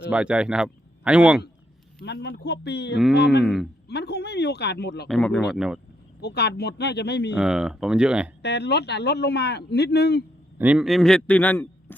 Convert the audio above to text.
สบายใจนะครับหายห่วง มันควบปี อืม พอมันคงไม่มีโอกาสหมดหรอก ไม่หมดไม่หมดไม่หมด โอกาสหมดน่าจะไม่มี เออเพราะมันเยอะไง แต่ลดอ่ะลดลงมานิดนึง อันนี้ไม่ใช่ตื้นนั้น